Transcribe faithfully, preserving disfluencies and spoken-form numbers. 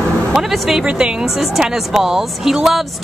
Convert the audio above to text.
One of his favorite things is tennis balls. He loves